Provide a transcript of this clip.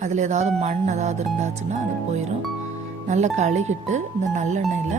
அதில் ஏதாவது மண் ஏதாவது இருந்தாச்சுன்னா அது போயிடும். நல்லா கழுகிட்டு இந்த நல்லெண்ணெயில்.